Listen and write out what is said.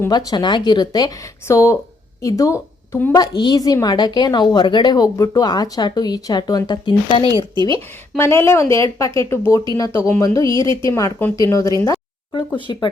ತುಂಬ ಚೆನ್ನಾಗಿರುತ್ತೆ. ಸೊ ಇದು ತುಂಬ ಈಸಿ ಮಾಡೋಕ್ಕೆ. ನಾವು ಹೊರಗಡೆ ಹೋಗ್ಬಿಟ್ಟು ಆ ಚಾಟು ಈ ಚಾಟು ಅಂತ ತಿಂತಾನೆ ಇರ್ತೀವಿ. ಮನೆಯಲ್ಲೇ ಒಂದು 2 ಪ್ಯಾಕೆಟು ಬೋಟಿನ ತೊಗೊಂಬಂದು ಈ ರೀತಿ ಮಾಡ್ಕೊಂಡು ತಿನ್ನೋದ್ರಿಂದ ಮಕ್ಕಳು ಖುಷಿ.